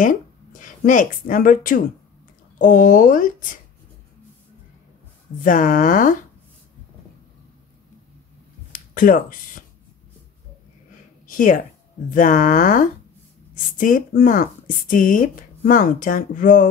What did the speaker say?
Next, number 2. Old, the, close. Here, the steep mountain.